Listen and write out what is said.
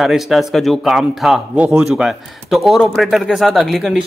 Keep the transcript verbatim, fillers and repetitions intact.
इस टास्क का जो काम था वो हो चुका है। तो और ऑपरेटर के साथ अगली कंडीशन।